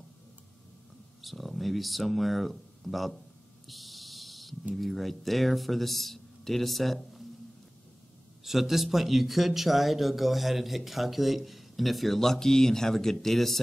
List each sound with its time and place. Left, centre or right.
1.2 s speech: centre
3.6 s a sound: centre
4.7 s speech: centre
8.5 s speech: centre